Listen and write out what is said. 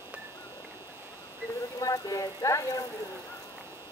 続きまして第4組。